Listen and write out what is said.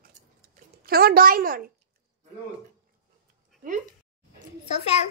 Sango Doraemon. So friends.